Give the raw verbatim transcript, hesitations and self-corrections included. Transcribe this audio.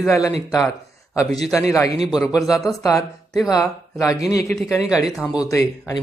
जायला निघतात. अभिजित आणि रागिनी बरोबर जात असतात तेव्हा रागिनी एके ठिकाणी गाडी थांबवते आणि.